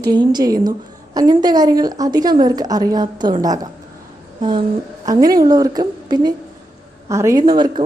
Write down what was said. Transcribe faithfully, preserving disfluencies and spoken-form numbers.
Clean ചെയ്യുന്നു, അങ്ങനത്തെ കാര്യങ്ങൾ അധികം പേർക്ക് അറിയാത്തതുണ്ടാകാം. അങ്ങനെയുള്ളവർക്കും പിന്നെ അറിയുന്നവർക്കും.